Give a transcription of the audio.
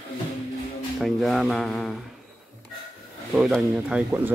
Thành ra là tôi đành thay cuộn.